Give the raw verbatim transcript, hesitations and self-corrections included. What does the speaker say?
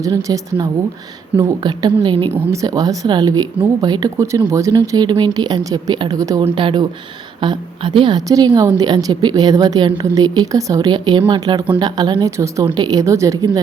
భోజనం చేస్తున్నావు? నువ్వు ఘట్టం లేని వంశ వారసురాలివి, నువ్వు బయట కూర్చుని భోజనం చేయడం ఏంటి అని చెప్పి అడుగుతూ ఉంటాడు. అదే ఆశ్చర్యంగా ఉంది అని చెప్పి వేదవతి అంటుంది. ఇక శౌర్య ఏం మాట్లాడకుండా అలానే చూస్తూ ఉంటే ఏదో జరిగిందని.